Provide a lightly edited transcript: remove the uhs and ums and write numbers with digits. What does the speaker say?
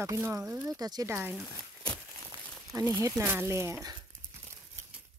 พี่น้องเอ้ย แต่เสียดายเนาะ อันนี้เห็ดนาแหล่